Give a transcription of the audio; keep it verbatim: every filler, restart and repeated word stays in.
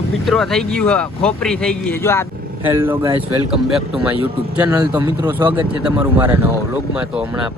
મિત્રો, થઈ ગયું હે, ખોપરી થઈ ગઈ છે જો આ. Hello guys, welcome back to my YouTube channel. તો મિત્રો, સ્વાગત છે તમારું મારા નવા વ્લોગમાં. તો હમણાં.